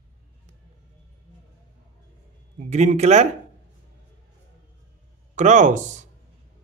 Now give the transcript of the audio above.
Green color, cross.